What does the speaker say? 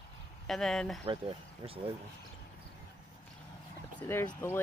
And then right there. There's the label. Let's see, there's the